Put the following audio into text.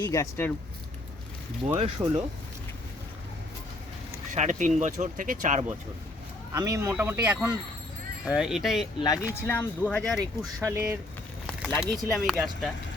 এই গাছটার বয়স হলো 3.5 বছর থেকে 4 বছর। আমি মোটামুটি এখন এটাই লাগিয়েছিলাম 2021 সালের লাগিয়েছিলাম এই গাছটা।